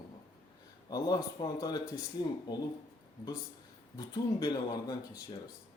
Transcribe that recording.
Olmaq. Allah subhane teala teslim olıp, biz bütün belâlardan keçeriz.